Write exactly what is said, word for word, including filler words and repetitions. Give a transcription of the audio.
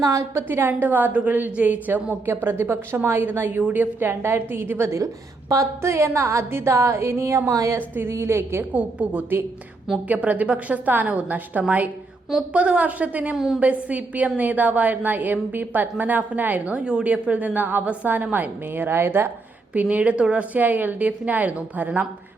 നാൽപ്പത്തിരണ്ട് വാർഡുകളിൽ ജയിച്ച് മുഖ്യ പ്രതിപക്ഷമായിരുന്ന U D F രണ്ടായിരത്തി ഇരുപതിൽ പത്ത് എന്ന അതിദയനീയമായ സ്ഥിതിയിലേക്ക് കൂപ്പുകുത്തി. മുഖ്യ പ്രതിപക്ഷ സ്ഥാനവും നഷ്ടമായി. മുപ്പത് വർഷത്തിന് മുമ്പ് C P M നേതാവായിരുന്ന എം പി പത്മനാഭനായിരുന്നു യു ഡി എഫിൽ നിന്ന് അവസാനമായി മേയറായത്. പിന്നീട് തുടർച്ചയായി എൽ ഡി എഫിനായിരുന്നു ഭരണം.